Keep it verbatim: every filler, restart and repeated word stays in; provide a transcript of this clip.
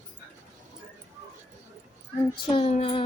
아무튼.